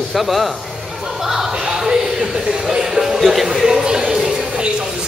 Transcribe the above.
Sabar. Dia kamera.